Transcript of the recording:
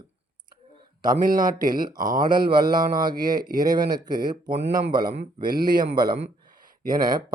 தமிழ்நாட்டில் ஆடல் வல்லானாகிய இறைவனுக்கு பொன்னம்பலம், வெள்ளியம்பலம் என